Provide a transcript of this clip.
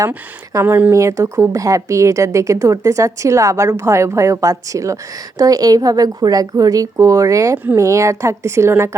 আমার মেয়ে তো খুব হ্যাপি, এটা দেখে ধরতে চাচ্ছিল, আবার ভয় ভয়ও পাচ্ছিল। তো এইভাবে ঘোরাঘুরি করে মেয়ে আর থাকতেছিল না।